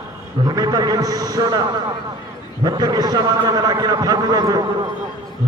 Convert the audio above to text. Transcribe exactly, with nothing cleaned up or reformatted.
Meta Gilsona. Mata Gilsona. Lakina Phagu.